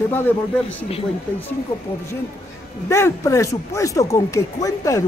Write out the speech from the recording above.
Se va a devolver 55% del presupuesto con que cuenta.